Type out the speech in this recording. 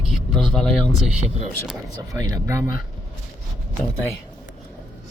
Takich rozwalających się, proszę bardzo, fajna brama. Tutaj.